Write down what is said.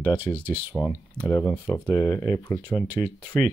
That is this one, 11th of the April 23.